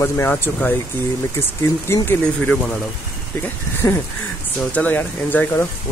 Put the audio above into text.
समझ में आ चुका है कि मैं किन के लिए वीडियो बना रहा हूँ, ठीक है। सो चलो यार एंजॉय करो।